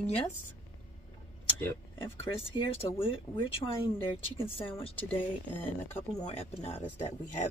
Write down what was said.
Yes. Yep. I have Chris here. So we're trying their chicken sandwich today and a couple more empanadas that we have.